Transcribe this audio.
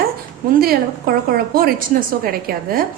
முந்திரி அளவுக்கு குழப்போ ரிச்னஸோ கிடைக்காது.